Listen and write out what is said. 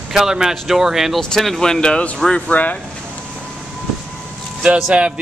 Color match door handles, tinted windows, roof rack. Does have